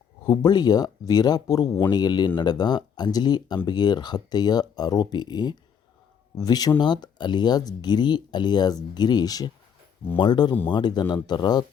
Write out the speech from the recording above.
ಹುಬ್ಬಳ್ಳಿಯ ವೀರಾಪುರ ಓಣಿಯಲ್ಲಿ ನಡೆದ ಅಂಜಲಿ ಅಂಬಿಗೇರ್ ಹತ್ಯೆಯ ಆರೋಪಿ Vishwanath alias Giri alias Girish murder ಮಾಡಿದ ನಂತರ.